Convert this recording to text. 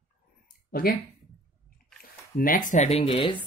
Okay, next heading is